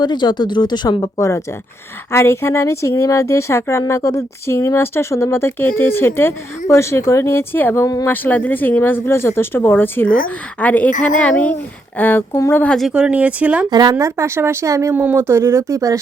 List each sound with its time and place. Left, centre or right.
0.0 s speech: left
2.1 s a woman's voice: left
12.9 s speech: centre
13.7 s a woman's voice: right
14.0 s speech: right
14.9 s speech: right